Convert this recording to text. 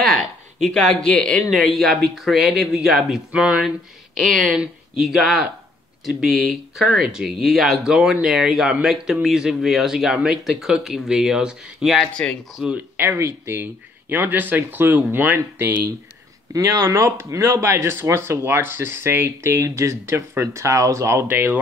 That. You gotta get in there, you gotta be creative, you gotta be fun, and you got to be encouraging. You gotta go in there, you gotta make the music videos, you gotta make the cooking videos, you got to include everything. You don't just include one thing. No, nobody just wants to watch the same thing, just different titles all day long.